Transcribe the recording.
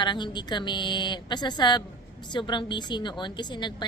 Parang hindi kami, basta sa sobrang busy noon kasi.